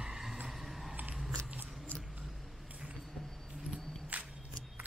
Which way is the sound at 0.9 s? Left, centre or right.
Right.